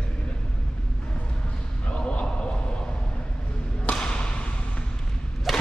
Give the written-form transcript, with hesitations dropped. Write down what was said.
係咯，好啊，好啊，好啊。